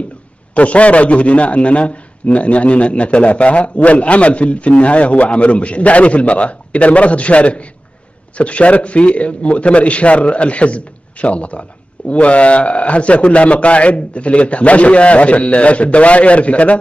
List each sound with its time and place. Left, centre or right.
0.6 s a man's voice: left